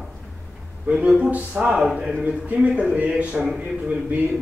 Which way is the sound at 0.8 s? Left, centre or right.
Right.